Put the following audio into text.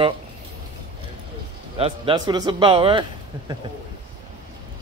That's what it's about, right?